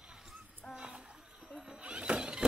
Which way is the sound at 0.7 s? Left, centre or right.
Centre.